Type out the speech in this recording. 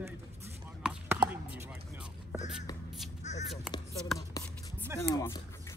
You are not kidding me right now. Let's go. 7-9. 10-1.